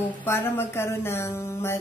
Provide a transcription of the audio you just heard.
Para magkaroon ng